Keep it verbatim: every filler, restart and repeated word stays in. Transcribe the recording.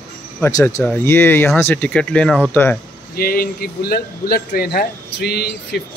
अच्छा अच्छा, ये यहाँ से टिकट लेना होता है। ये इनकी bullet bullet train है, थ्री।